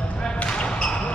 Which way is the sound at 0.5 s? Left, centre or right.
Left.